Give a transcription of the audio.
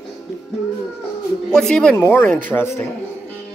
What's even more interesting